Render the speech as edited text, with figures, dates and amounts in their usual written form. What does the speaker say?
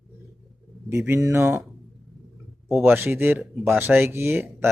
বিভিন্ন প্রবাসীদের বাসায় গিয়ে।